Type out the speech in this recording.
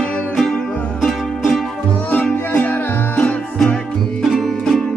Selva, ¿dónde hallarás aquí?